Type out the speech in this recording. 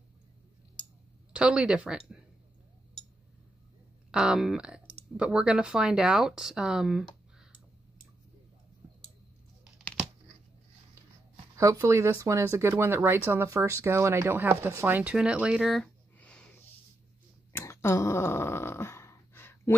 Totally different. But we're going to find out. Hopefully this one is a good one that writes on the first go and I don't have to fine-tune it later.